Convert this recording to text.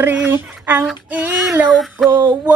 Ang ilaw ko.